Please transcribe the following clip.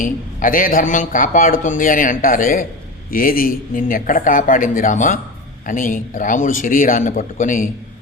అదే ధర్మం కాపాడుతుంది అని అంటారే, ఏది నిన్నెక్కడ కాపాడింది రామా అని రాముడు శరీరాన్ని పట్టుకొని.